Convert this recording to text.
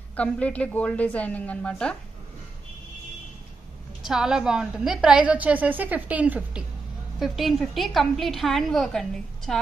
Completely gold designing అనమాట. చాలా బాగుంటుంది. ప్రైస్ వచ్చేసేసి 1550, 1550. Complete hand work అండి. చాలా.